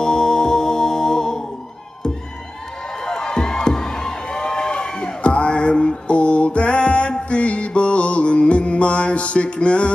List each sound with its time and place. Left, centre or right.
0.0 s music: centre
3.0 s music: centre